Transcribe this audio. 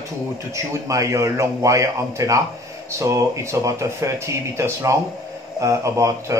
To tune my Longwire antenna. So it's about 30 meters long, about